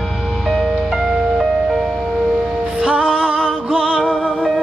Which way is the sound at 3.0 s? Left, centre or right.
Right.